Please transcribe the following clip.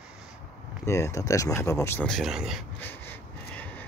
Nie, ta też ma chyba boczne otwieranie.